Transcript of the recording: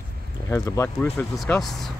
It has the black roof as discussed.